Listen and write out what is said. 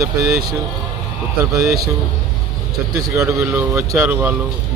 మధ్యప్రదేశ్, ఉత్తరప్రదేశ్, ఛత్తీస్గఢ్ వీళ్ళు వచ్చారు. వాళ్ళు.